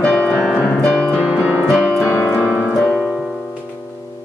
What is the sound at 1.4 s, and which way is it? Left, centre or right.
Piano, right.